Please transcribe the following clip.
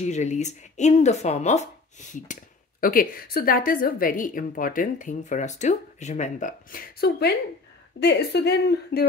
Released in the form of heat. Okay, so that is a very important thing for us to remember. So then